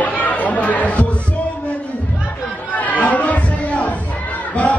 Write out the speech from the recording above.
For so many, I will not say years, but.